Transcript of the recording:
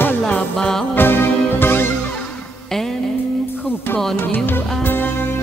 Là bao nhiêu, em không còn yêu ai.